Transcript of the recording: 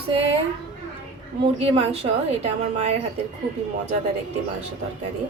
মুরগির মাংস, এটা আমার মায়ের হাতের খুবই মজাদার একটি মাংস তরকারি।